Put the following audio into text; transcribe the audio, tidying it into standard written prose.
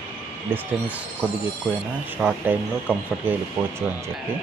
Distance కొద్దిగా ఎక్కువైనా short టైంలో కంఫర్ట్గా వెళ్ళిపోవచ్చు అని చెప్పి.